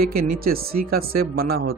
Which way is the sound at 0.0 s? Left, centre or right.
Right.